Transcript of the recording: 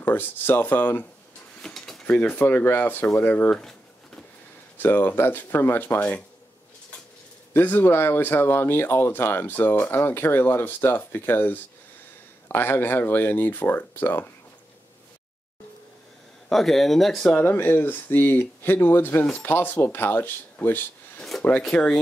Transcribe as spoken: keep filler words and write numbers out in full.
Of course, cell phone for either photographs or whatever. So that's pretty much my, this is what I always have on me all the time. So I don't carry a lot of stuff because I haven't had really a need for it. So, okay, and the next item is the Hidden Woodsman's Possible Pouch, which what I carry